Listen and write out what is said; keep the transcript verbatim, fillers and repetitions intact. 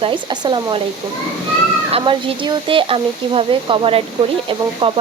Guys, আসসালামু আলাইকুম। আমার ভিডিওতে আমি কিভাবে কভার অ্যাড করি এবং কভার।